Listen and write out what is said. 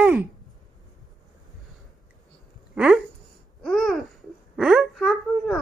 हाँ? हाँ?